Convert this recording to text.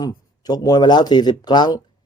ชกมวยมาแล้ว 40 ครั้ง